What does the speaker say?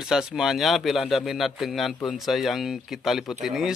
Pemirsa semuanya, bila Anda minat dengan bonsai yang kita liput ini,